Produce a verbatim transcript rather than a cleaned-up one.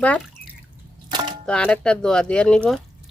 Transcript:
তো আরেকটা দোয়া দিয়ে নিব।